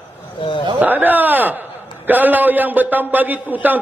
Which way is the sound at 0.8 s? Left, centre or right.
Right.